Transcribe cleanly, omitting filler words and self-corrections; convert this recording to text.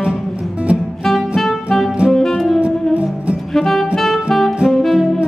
(no speech)